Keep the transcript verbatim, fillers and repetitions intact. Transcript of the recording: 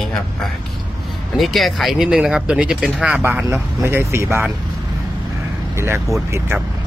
นี่ครับอ่ะ อันนี้แก้ไขนิดนึงนะครับ ตัวนี้จะเป็นห้าบานเนาะไม่ใช่สี่บาน ทีแรกพูดผิดครับ